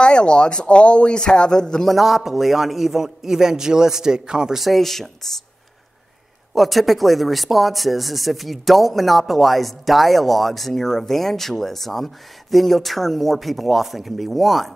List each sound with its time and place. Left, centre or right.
0.0 s a man's voice: centre
1.9 s a man's voice: centre
4.6 s speech: centre
6.5 s speech: centre